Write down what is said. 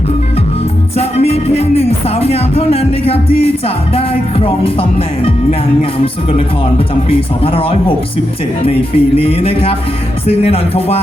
จะมีเพียงหนึ่งสาวงามเท่านั้นนะครับที่จะได้ครองตำแหน่งนางงามสกลนครประจำปี 2567 ในปีนี้นะครับ ซึ่งแน่นอนครับว่า